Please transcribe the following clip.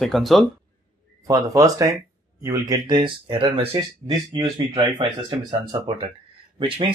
Console. For the first time, you will get this error message. This USB drive file system is unsupported, which means